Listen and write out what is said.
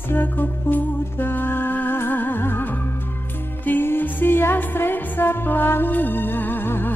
Svakog puta ti si jastreb sa planina.